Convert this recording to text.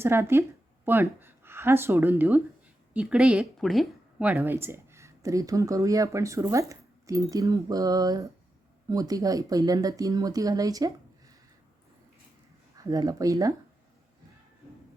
राहतील, पण हा सोडून देऊन इकडे एक पुढे वाढवायचं आहे. तर इथून करूया आपण सुरुवात. तीन तीन मोती पहिल्यांदा तीन मोती घालायचे. हा झाला पहिला.